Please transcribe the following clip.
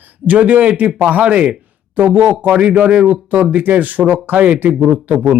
যদিও এটি পাহাড়ে, তবুও করিডোরের উত্তর দিকের সুরক্ষায় এটি গুরুত্বপূর্ণ।